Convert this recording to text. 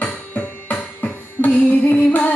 Girivar.